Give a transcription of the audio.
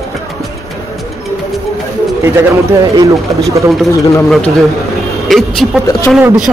এই জায়গার মধ্যে এই লোকটা বেশি কথা বলতেছে, সেজন্য আমরা হচ্ছে যে এই চিপতে চলো।